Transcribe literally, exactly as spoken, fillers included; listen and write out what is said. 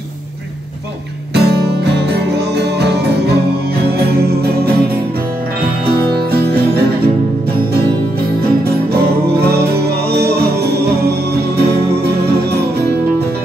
Three, four.